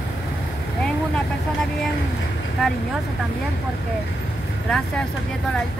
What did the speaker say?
Es una persona bien cariñosa también porque gracias a esos 10 dolaritos.